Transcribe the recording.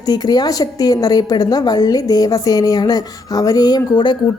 ക്രിയാശക്തി എന്നറിയപ്പെടുന്ന വള്ളി ദേവസേനയാണ്. അവരെയും കൂടെ.